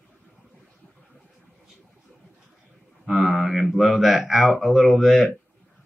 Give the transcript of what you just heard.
I'm going to blow that out a little bit.